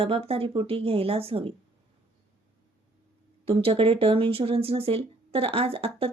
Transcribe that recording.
जबाबदारीपोटी घ्यायलाच हवी. तुमच्याकडे टर्म इन्शुरन्स नसेल तर आज आत्ता.